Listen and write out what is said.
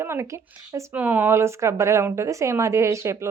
మనకి small scrubber ఎలా ఉంటుంది సేమ్ అదే షేప్లో.